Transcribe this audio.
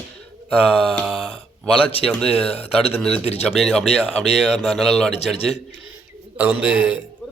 வளர்ச்சியை வந்து தடுத்து நிறுத்திடுச்சு. அப்படியே அப்படியே அப்படியே அந்த நிழல் அடித்து அடித்து அது வந்து.